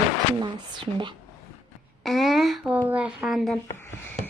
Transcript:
Bakayım ben şimdi. Oldu efendim.